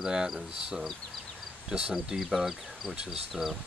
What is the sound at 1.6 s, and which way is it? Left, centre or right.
Speech, right.